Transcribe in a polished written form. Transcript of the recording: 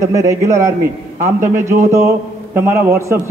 તમને regular army, આમ તમે જુઓ તો તમારા વોટ્સઅપ.